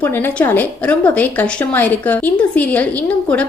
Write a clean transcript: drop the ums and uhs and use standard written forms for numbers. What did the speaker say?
நினைச்சாலே ரொம்பவே கஷ்டமா இருக்கு. இந்த சீரியல் இன்னும் கூட